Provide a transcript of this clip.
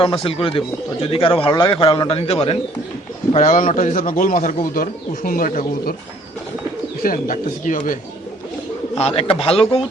আমরা সেল করে দেবো। তো যদি কারো ভালো লাগে খয়রা নটটা নিতে পারেন। খয়রা নটটা দিচ্ছে আপনার গোল মাথার কবুতর, খুব সুন্দর একটা কবুতর, বুঝছেন ডাকতেছি কীভাবে। আর একটা ভালো কবুতর।